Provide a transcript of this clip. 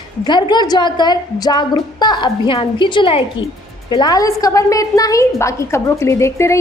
घर घर जाकर जागरूकता अभियान भी चलाएगी। फिलहाल इस खबर में इतना ही। बाकी खबरों के लिए देखते रहिए।